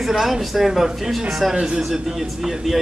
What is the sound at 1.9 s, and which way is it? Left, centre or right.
Speech, centre.